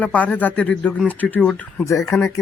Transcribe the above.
পার হয়ে জাতীয় হৃদরোগ ইনস্টিটিউট, যেখানে।